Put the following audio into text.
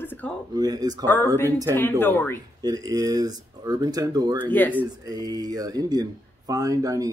What's it called? It's called Urban Tandoori. It is Urban Tandoor, and it is a Indian fine dining.